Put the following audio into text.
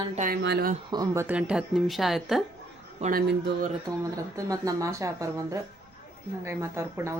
Time ಅಲ್ಲಿ 9 ಗಂಟೆ 10 ನಿಮಿಷ ಆಯ್ತು. ಒಣ ಮೀನು ತೊಗೊಂಬಂದ್ರಂತ. ಮತ್ತು ನಮ್ಮ ಆಶಾ ಅಪ್ಪರು ಬಂದ್ರು. ಹಾಗಾಗಿ ಮತ್ತು ಅವ್ರು ಕೂಡ ನಾವು.